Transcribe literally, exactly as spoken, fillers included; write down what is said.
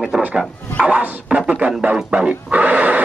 Teruskan. Awas, perhatikan baik-baik.